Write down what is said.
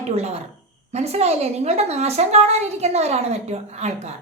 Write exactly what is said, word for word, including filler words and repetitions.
മറ്റുള്ളവർ. മനസ്സിലായില്ലേ? നിങ്ങളുടെ നാശം കാണാനിരിക്കുന്നവരാണ് മറ്റു ആൾക്കാർ.